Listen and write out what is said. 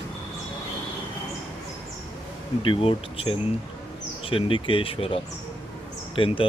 Devote Chandikeshwara 10th.